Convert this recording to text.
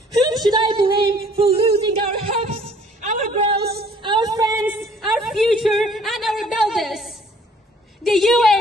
Whom should I blame for losing our hopes, our girls, our friends, our future, and our builders? The UN.